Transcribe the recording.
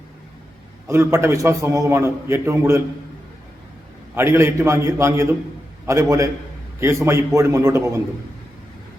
അതിലുൾപ്പെട്ട വിശ്വാസ സമൂഹമാണ് ഏറ്റവും കൂടുതൽ അടികളെ വാങ്ങിയതും അതേപോലെ കേസുമായി ഇപ്പോഴും മുന്നോട്ട് പോകുന്നതും.